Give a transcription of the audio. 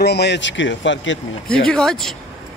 Roma'ya çıkıyor. Fark etmiyor. Bizimki kaç?